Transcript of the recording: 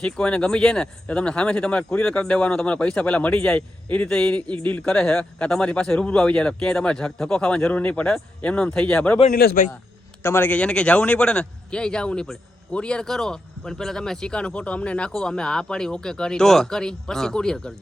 સિક્કો એને ગમી જાય ને તો તમને સામેથી તમારે કુરિયર કરી દેવાનો, તમારા પૈસા પહેલા મળી જાય. એ રીતે એ ડીલ કરે છે કે તમારી પાસે રૂબરૂ આવી જાય, એટલે ક્યાંય તમારે ધક્કો ખાવાની જરૂર નહીં પડે, એમનો એમ થઈ જાય. બરાબર નિલેશભાઈ? તમારે કે એને કંઈ જવું નહીં પડે ને? ક્યાંય જવું નહીં પડે. કુરિયર કરો, પણ પેલા તમે સિક્કાનો ફોટો અમને નાખો, અમે આ પાડી ઓકે કરી તો? કરી પછી કુરિયર કરજો.